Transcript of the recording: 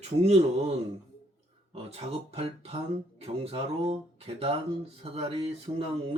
종류는 작업발판, 경사로, 계단, 사다리, 승강로,